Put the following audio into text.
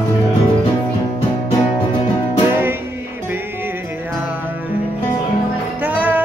Baby, I'm